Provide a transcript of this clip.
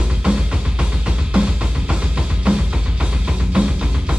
(no speech)